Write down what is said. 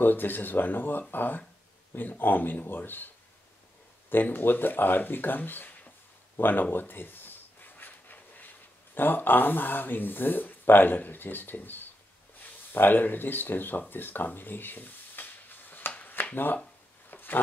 Because this is 1 over R, mean ohm inverse. Then what the R becomes? 1 over this. Now I'm having the parallel resistance of this combination. Now